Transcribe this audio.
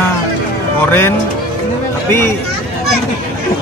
Oren, tapi.